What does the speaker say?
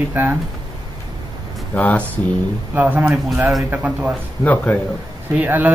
Titán. Ah, sí. La vas a manipular ahorita, ¿cuánto vas? No creo. Sí, a la.